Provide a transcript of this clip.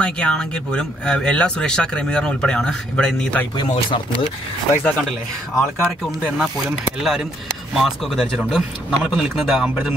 ഒക്കെ ആണെങ്കിൽ പോലും എല്ലാ സുരക്ഷാ ക്രമീകരണം ഉൾപ്പെടെയാണ് ഇവിടെ ഇന്ന് ഈ തൈപ്പൂയ മഹോത്സവം നടത്തുന്നത്. ഗൈസ്, ഇതാ കണ്ടില്ലേ, ആൾക്കാരൊക്കെ ഉണ്ട് എന്നാൽ പോലും എല്ലാവരും മാസ്കൊക്കെ ധരിച്ചിട്ടുണ്ട്. നമ്മളിപ്പോൾ നിൽക്കുന്നത് അമ്പലത്തിന്.